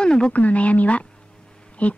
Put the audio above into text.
日の僕の悩みは、